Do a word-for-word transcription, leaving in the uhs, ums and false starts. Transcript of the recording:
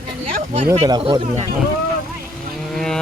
มึงเด้อแต่ละคนพี่น้อง